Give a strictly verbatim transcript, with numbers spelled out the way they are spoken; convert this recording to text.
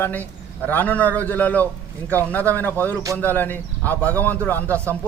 రానున్న రోజులలో ఇంకా ఉన్నతమైన పదవులు పొందాలని ఆ భగవంతుడు అంత సంపూర్ణ.